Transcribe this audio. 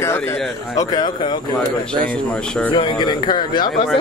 Ready yet. Okay. I gotta go change my shirt. You ain't getting character.